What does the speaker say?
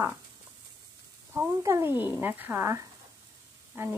ผงกะหรี่นะคะ อันนี้